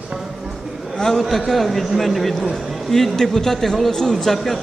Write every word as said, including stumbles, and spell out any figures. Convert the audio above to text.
А от така від мене відмова. І депутати голосують за п'ять.